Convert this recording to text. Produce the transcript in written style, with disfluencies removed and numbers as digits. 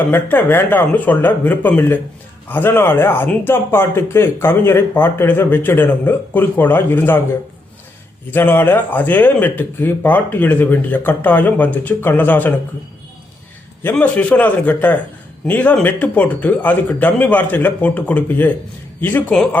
மெட்ட வேண்டாம்னு சொல்ல விருப்பமில்லை. அதனால் அந்த பாட்டுக்கு கவிஞரை பாட்டெழுத வச்சிடணும்னு குறிக்கோளாக இருந்தாங்க. இதனால் அதே மெட்டுக்கு பாட்டு எழுத வேண்டிய கட்டாயம் வந்துச்சு கண்ணதாசனுக்கு. MS Viswanathan கிட்ட, நீ தான் மெட்டு போட்டுட்டு அதுக்கு டம்மி வார்த்தைகளை போட்டு கொடுப்பியே, இதுக்கும்.